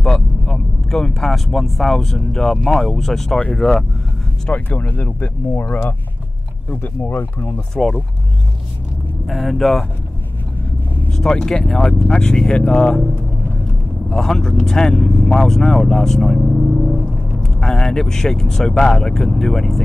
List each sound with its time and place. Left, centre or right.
0.0 s vehicle: centre
1.3 s speech: centre
4.5 s speech: left
9.2 s speech: centre
11.1 s speech: centre
14.0 s speech: centre
17.4 s speech: centre